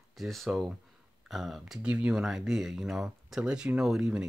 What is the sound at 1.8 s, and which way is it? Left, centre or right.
Speech, centre.